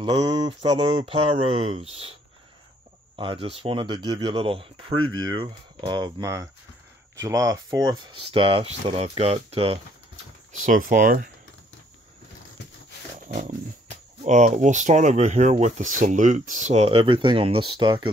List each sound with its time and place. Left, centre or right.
0.0 s mantra: centre
0.4 s speech: right
3.2 s speech: right
10.5 s speech: right
13.3 s speech: right